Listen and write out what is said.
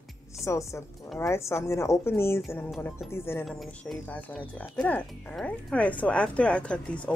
So simple. All right, so I'm gonna open these and I'm gonna put these in and I'm gonna show you guys what I do after that. All right, so after I cut these